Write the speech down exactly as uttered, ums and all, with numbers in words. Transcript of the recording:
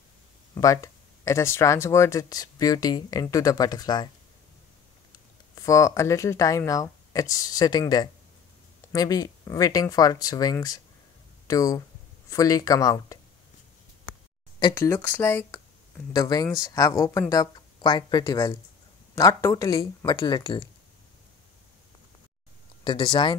But it has transferred its beauty into the butterfly. For a little time now, it's sitting there, maybe waiting for its wings to fully come out. It looks like the wings have opened up quite pretty well. Not totally, but a little. The design